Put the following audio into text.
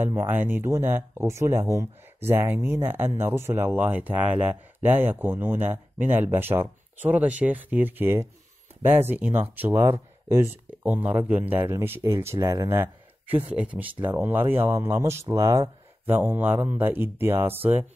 Muaniduna rusulahum za'imina enne rusulallahi Teala la yekununa minel bəşər. Sonra da şeyx deyir ki, bəzi inadçılar öz onlara göndərilmiş elçilərinə küfr etmişdilər, onları yalanlamışdılar və onların da iddiası.